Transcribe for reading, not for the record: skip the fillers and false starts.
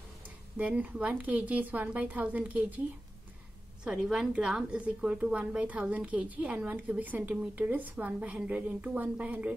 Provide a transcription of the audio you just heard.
Then 1 kg is 1 by 1000 kg. Sorry, 1 gram is equal to 1 by 1000 kg, and 1 cubic centimeter is 1 by 100 into 1 by 100.